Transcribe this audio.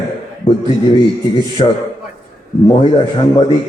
বুদ্ধিজীবী, চিকিৎসক, মহিলা সাংবাদিক।